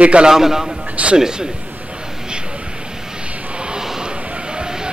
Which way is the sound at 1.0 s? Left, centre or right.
Right.